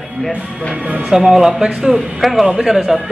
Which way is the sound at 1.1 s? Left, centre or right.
Centre.